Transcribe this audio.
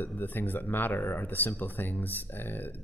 The things that matter are the simple things.